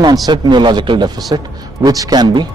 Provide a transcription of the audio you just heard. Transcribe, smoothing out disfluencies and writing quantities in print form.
Onset neurological deficit, which can be